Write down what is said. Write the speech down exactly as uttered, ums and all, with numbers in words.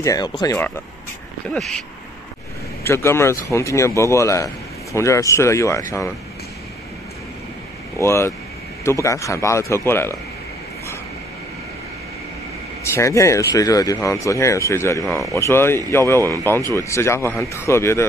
见，我不和你玩了，真的是。这哥们儿从第聂伯过来，从这儿睡了一晚上了，我都不敢喊巴勒特过来了。前天也睡这个地方，昨天也睡这个地方。我说要不要我们帮助？这家伙还特别的。